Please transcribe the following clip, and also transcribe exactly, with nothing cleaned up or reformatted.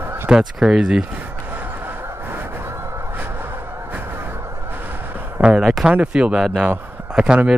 That's crazy. All right, I kind of feel bad now. I kind of made